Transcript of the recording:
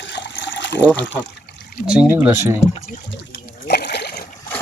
ও, চিংড়িগুলো সেই।